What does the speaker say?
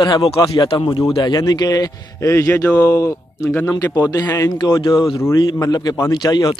है वो काफ़ी ज़्यादा मौजूद है। यानी कि ये जो गंदम के पौधे हैं इनको जो ज़रूरी मतलब कि पानी चाहिए होता।